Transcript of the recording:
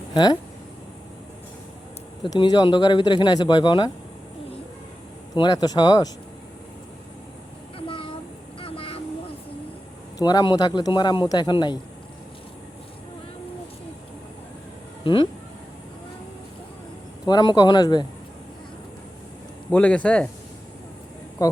হ্যাঁ, তো তুমি যে অন্ধকারের ভিতরে এখানে এসে ভয় পাও না? তোমার এত সাহস? তোমার আম্মু থাকলে, তোমার আম্মু তো এখন নাই। হুম, তোমার আম্মু কখন আসবে বলে গেছে?